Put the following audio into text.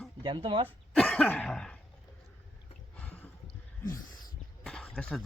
জ্যান্ত মাছ। গাছটা।